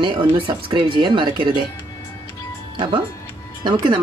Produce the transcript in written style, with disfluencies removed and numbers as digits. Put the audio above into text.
ഒന്ന് സബ്സ്ക്രൈബ് ചെയ്യാൻ മറക്കരുതേ. അപ്പം നമുക്ക്